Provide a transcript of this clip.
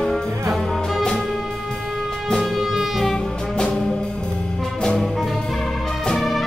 Yeah.